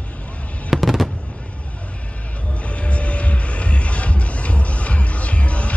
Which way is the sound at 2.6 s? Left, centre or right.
Left.